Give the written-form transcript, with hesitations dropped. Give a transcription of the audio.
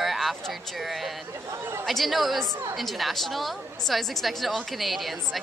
After Jurin. I didn't know it was international, so I was expecting all Canadians. I